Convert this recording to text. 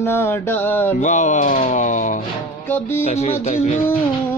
डाला। वाह वाह। कभी मजनू।